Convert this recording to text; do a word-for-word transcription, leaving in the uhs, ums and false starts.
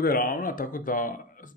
Ovdje je ravna, tako da.